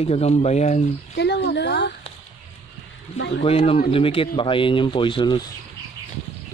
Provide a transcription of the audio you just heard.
Gagamba yan. Dalawa pa? Huwag ko yan dumikit, baka yan yung poisonous.